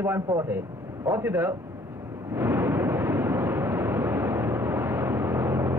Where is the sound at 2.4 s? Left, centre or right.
Right.